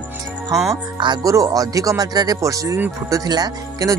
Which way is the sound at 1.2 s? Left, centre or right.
Right.